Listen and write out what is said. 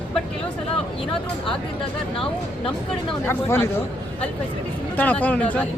But ಕೆಲವು ಸಲ ಏನಾದರೂ ಒಂದು ಆಗದಿದ್ದಾಗ ನಾವು ನಮ್ಮ ಕಡೆಯಿಂದ ಒಂದು effort ಹಾಕ್ಬೋದು. ಅಲ್ಲಿ ಫೆಸಿಲಿಟೀಸ್ ಇನ್ನೂ ಚೆನ್ನಾಗಿದ್ದಾಗ.